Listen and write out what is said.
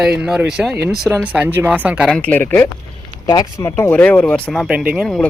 இன்னொரு விஷயம், இன்சூரன்ஸ் 5 மாதம் கரண்ட்டில் இருக்குது. டேக்ஸ் மட்டும் ஒரே ஒரு வருஷம் தான் பெண்டிங்கு. உங்களுக்கு.